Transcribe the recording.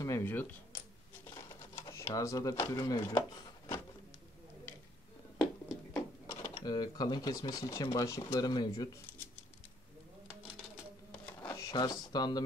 Mevcut. Şarj adaptörü mevcut. Kalın kesmesi için başlıkları mevcut. Şarj standı.